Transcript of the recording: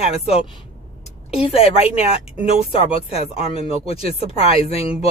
Have it. So he said right now, no Starbucks has almond milk, which is surprising.